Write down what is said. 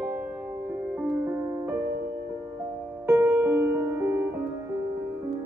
(no speech)